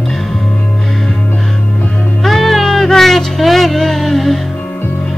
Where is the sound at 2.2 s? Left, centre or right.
Centre.